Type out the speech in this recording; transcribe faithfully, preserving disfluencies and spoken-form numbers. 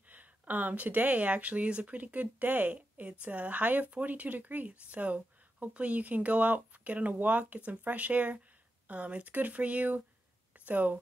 Um, today actually is a pretty good day. It's a high of forty-two degrees, so hopefully you can go out, get on a walk, get some fresh air. Um, it's good for you. So.